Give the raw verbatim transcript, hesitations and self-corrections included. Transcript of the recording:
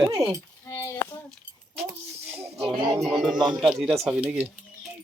নুন, হলুদ, লঙ্কা, জিরা সবই নাকি?